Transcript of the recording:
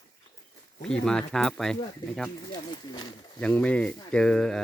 พี่มาช้าไปนะครับ ยังไม่เจอ